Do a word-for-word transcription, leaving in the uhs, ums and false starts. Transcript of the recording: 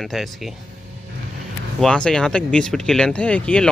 है इसकी, वहाँ से यहाँ तक बीस फीट की लेंथ है। एक ये।